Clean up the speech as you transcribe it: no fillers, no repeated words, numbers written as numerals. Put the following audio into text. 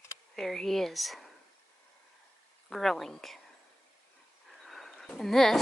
There he is, grilling. And this